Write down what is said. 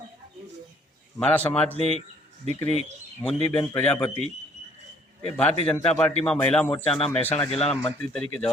મારા સમાજની દીકરી મુન્નીબેન પ્રજાપતિ એ ભારતીય જનતા પાર્ટીમાં મહિલા મોરચાના મહેસાણા જિલ્લાના મંત્રી તરીકે.